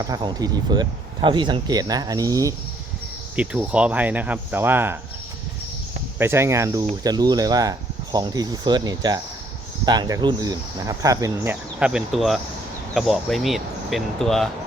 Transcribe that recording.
ถ้าของ TT First เท่าที่สังเกตนะ อันนี้ ผิดถูกขออภัยนะครับ แต่ว่า ไปใช้งานดูจะรู้เลยว่าของ TT First เนี่ยจะ ต่างจากรุ่นอื่นนะครับ ถ้าเป็นตัว กระบอกใบมีดเป็นตัว